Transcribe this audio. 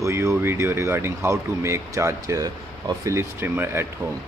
Show you a video regarding how to make charger of Philips trimmer at home.